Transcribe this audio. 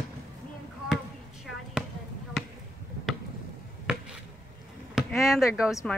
Me and Carl beat Shadi and Kelly. And there goes my